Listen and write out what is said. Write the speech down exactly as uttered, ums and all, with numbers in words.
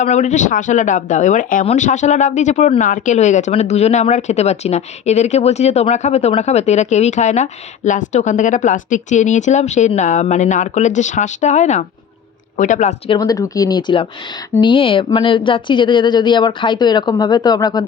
আমরা বলি একটু শাঁসওয়ালা ডাব দাও। এবার এমন শাঁসওয়ালা ডাব দিয়েছে পুরো নারকেল হয়ে গেছে, মানে দুজনে আমরা আর খেতে পাচ্ছি না। এদেরকে বলছি যে তোমরা খাবে, তোমরা খাবে, তো এরা কেউই খায় না। লাস্টে ওখান থেকে একটা প্লাস্টিক চেয়ে নিয়েছিলাম, সেই না মানে নারকেলের যে শাঁসটা হয় না, ওইটা প্লাস্টিকের মধ্যে ঢুকিয়ে নিয়েছিলাম। নিয়ে মানে যাচ্ছি, যেতে যেতে যদি আবার খাই তো এরকমভাবে, তো আমরা ওখান।